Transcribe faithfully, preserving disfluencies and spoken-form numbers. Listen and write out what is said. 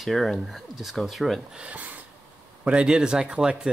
Here and just go through it. What I did is I collected